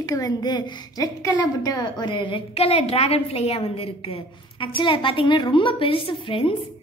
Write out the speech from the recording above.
வந்து red colour ஒரு red colour dragon ஃப்ளையாக வந்து இருக்குது. ஆக்சுவலாக பார்த்தீங்கன்னா ரொம்ப பெருசு ஃப்ரெண்ட்ஸ்.